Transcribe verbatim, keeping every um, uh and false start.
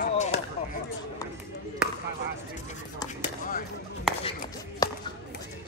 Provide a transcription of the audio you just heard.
It's my last weekend before.